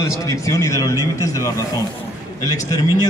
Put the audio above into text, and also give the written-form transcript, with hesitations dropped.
Descripción y de los límites de la razón. El exterminio.